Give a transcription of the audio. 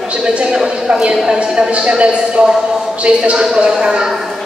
Że będziemy o nich pamiętać i damy świadectwo, że jesteśmy Polakami.